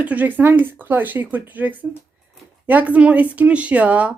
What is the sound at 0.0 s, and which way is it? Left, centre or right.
Speech, right.